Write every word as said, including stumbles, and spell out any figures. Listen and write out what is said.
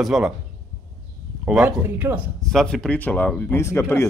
Zvala? Ovako. Eto, pričala sam. Sad si pričala, ali nisi ga prije.